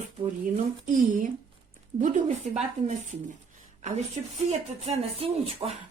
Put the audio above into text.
Споріном і буду висівати насіння. Але щоб сіяти це насіннячко,